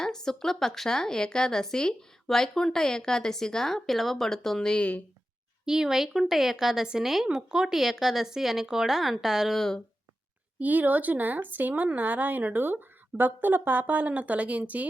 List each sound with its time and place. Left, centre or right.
0.0 s a woman's voice: centre
4.8 s speech: left
5.6 s a woman's voice: centre
9.6 s a woman's voice: centre
10.6 s a woman's voice: right